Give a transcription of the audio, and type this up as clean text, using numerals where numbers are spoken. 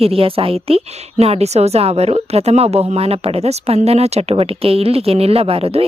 ಹಿರಿಯ ಸಾಹಿತಿ ನಾ. ಡಿಸೋಜ ಅವರು ಪ್ರಥಮ ಬಹುಮಾನ ಪಡೆದ ಸ್ಪಂದನ ಚಟುವಟಿಕೆ ಇಲ್ಲಿಗೆ ನಿಲ್ಲಬಾರದು.